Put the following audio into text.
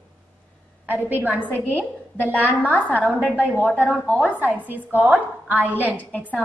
I repeat once again, the landmass surrounded by water on all sides is called island.